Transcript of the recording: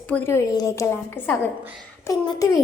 പുതിയ വീഡിയോയിലേക്ക് എല്ലാവർക്കും സ്വാഗതം. അപ്പോൾ ഇന്നത്തെ